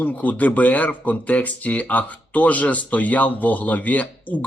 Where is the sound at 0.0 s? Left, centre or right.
Left.